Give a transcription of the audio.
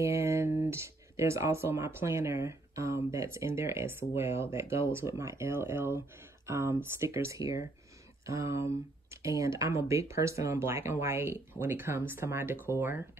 And there's also my planner that's in there as well that goes with my Ellel stickers here. And I'm a big person on black and white when it comes to my decor.